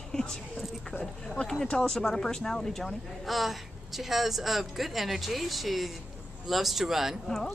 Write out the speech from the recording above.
She's really good. What can you tell us about her personality, Joni? She has good energy. She loves to run. Oh,